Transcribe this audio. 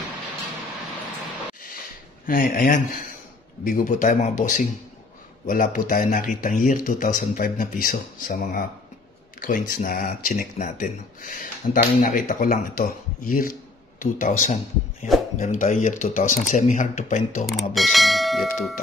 Ay, ayan. Bigo po tayo, mga bossing. Wala po tayo nakitang year 2005 na piso sa mga coins na chinek natin. Ang tanging nakita ko lang ito, year 2000. Ayan, meron tayong year 2000. Semi hard to find to, mga bossing. Year 2000.